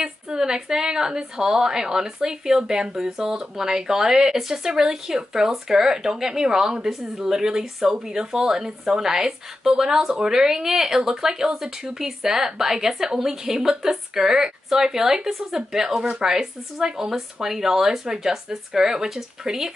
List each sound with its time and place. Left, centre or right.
0.0 s speech: centre
16.3 s speech: centre